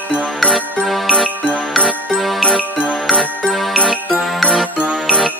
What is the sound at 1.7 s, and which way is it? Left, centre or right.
Jingle, left.